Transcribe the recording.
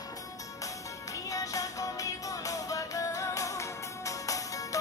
Viajar comigo no vagão.